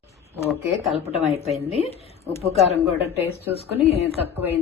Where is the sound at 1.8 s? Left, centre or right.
Left.